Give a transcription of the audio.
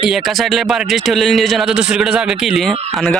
एका साईडला पार्टीच ठेवलेलं नियोजन आता दुसरीकडे जागा केली आणि.